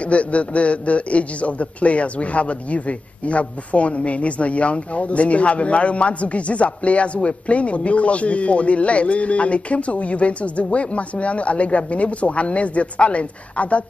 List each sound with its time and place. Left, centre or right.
0.0 s a man's voice: left